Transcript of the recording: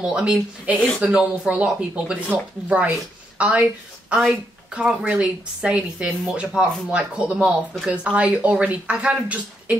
I mean, it is the normal for a lot of people, but it's not right. I can't really say anything much apart from like cut them off, because I kind of just